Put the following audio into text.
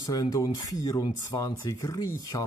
2024 Richard.